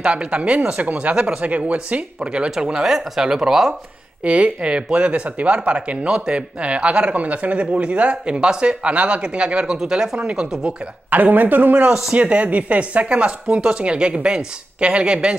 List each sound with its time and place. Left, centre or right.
0.0 s speech: right
4.2 s speech: right
11.1 s speech: right